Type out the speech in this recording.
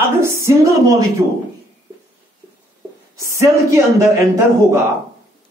अगर single molecule cell के अंदर एंटर होगा।